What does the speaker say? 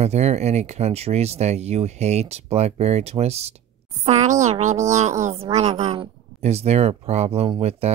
Are there any countries that you hate, Blackberry Twist? Saudi Arabia is one of them. Is there a problem with that?